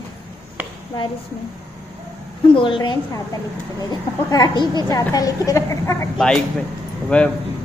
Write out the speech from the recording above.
बारिश में। बोल रहे हैं छाता लेके चले जाओ, गाड़ी पे छाता लेके रखा। बाइक पे। वह।